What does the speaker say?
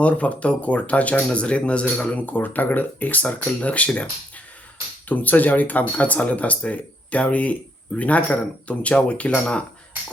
फक्त कोर्टाच्या नजरेत नजर घालून कोर्टाकडं एकसारखं लक्ष द्या. तुमचं ज्यावेळी कामकाज चालत असतंय, त्यावेळी विनाकारण तुमच्या वकिलांना.